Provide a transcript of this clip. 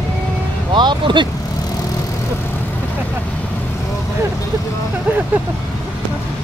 Wow, puri.